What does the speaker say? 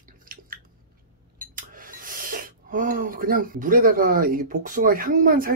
그냥 물에다가 이 복숭아 향만